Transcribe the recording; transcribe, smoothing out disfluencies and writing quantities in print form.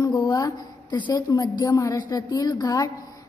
गोवा तसेच मध्य महाराष्ट्रातील घाट.